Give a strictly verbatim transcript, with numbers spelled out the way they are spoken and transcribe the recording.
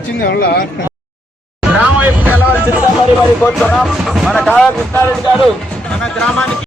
గ్రామం వైపు వెళ్ళవలసిందిగా మరి మరి కోరుతున్నాం. మన కావ్య కృష్ణారెడ్డి గారు మన గ్రామానికి.